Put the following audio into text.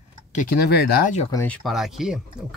Que aqui na verdade, ó, quando a gente parar aqui, o